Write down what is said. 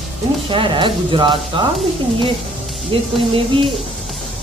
यानी शहर है गुजरात का, लेकिन ये कोई मे बी।